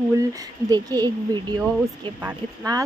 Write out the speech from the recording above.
Full देखे एक video, उसके बाद इतना।